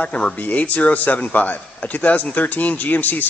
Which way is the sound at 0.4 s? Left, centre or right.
Left.